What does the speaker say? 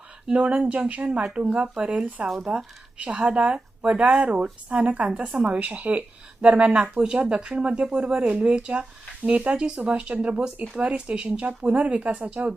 Lonand junction, Matunga, Parel, Savda, Shahada, Wadala road स्थानकांचा समावेश आहे. दरम्यान, नागपूरच्या दक्षिण मध्य पूर्व रेल्वेच्या नेताजी सुभाषचंद्र बोस इतवारी स्टेशनच्या पुनर्विकासाच्या.